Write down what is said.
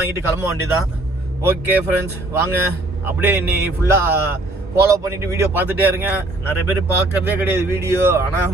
வாங்கிட்டு கிளம்ப வேண்டியதான். ஓகே ஃப்ரெண்ட்ஸ், வாங்க அப்படியே இன்னைக்கு ஃபுல்லாக ஃபாலோ பண்ணிட்டு வீடியோ பார்த்துட்டே இருங்க. நிறைய பேர் பார்க்கறதே கிடையாது வீடியோ. ஆனால்